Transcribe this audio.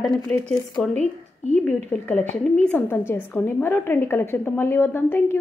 ఆర్డర్ని ప్లేస్ చేసుకోండి. ఈ బ్యూటిఫుల్ కలెక్షన్ని మీ సొంతం చేసుకోండి. మరో ట్రెండీ కలెక్షన్తో మళ్ళీ వద్దాం. Thank you.